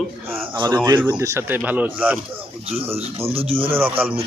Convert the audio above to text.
আমাদের জুয়েল বৈদ্যের সাথে ভালো। বন্ধু জুয়েলের অকাল।